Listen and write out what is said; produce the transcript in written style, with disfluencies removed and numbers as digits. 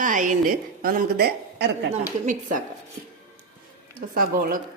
ആയിട്ടുണ്ട്. അപ്പോൾ നമുക്കിത് ഇറക്കാം, നമുക്ക് മിക്സ് ആക്കാം. അപ്പോൾ സബോള.